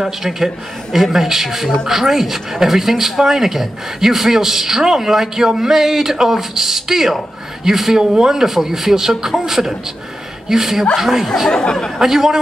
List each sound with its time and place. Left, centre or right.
0.0 s speech: centre
11.5 s speech: centre
12.0 s speech: centre